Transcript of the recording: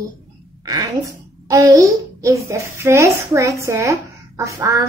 And A is the first letter of our